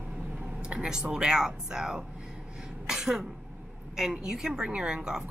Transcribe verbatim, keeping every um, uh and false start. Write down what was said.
And they're sold out, so. And you can bring your own golf